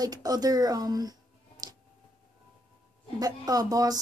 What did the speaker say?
Like other boss.